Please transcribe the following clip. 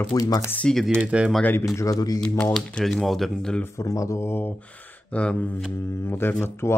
Poi Maxi, che direte magari per i giocatori di, cioè di Modern, del formato moderno attuale.